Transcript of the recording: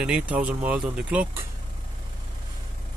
8,000 miles on the clock.